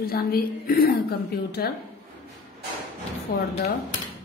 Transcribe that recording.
Janvi computer for the